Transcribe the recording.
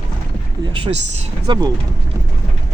Я щось забув.